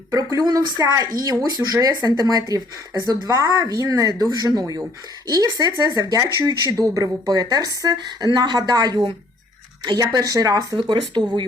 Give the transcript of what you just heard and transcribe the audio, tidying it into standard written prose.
Проклюнувся, і ось уже сантиметрів зо два він довжиною. І все це завдячуючи добриву Петерс. Нагадаю, я перший раз використовую.